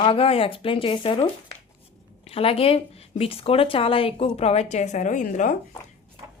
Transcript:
బాగా ఎక్స్ప్లెయిన్ చేశారు. అలాగే బిట్స్ కూడా చాలా ఎక్కువ ప్రొవైడ్ చేశారు ఇందులో.